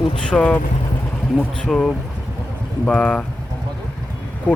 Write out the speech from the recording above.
উৎসব মুৎসব বা।